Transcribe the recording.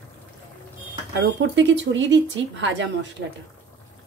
আর ওপর থেকে ছড়িয়ে দিচ্ছি ভাজা মশলাটা।